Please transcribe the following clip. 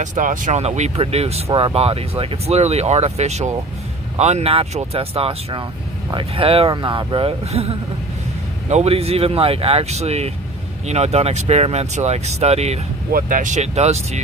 Testosterone that we produce for our bodies. Like, it's literally artificial, unnatural testosterone. Like, hell nah, bro. Nobody's even like actually, you know, done experiments or like studied what that shit does to you.